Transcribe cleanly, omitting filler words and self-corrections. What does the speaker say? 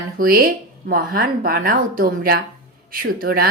হয়ে মহান বানাও তোমরা। সুতরাং।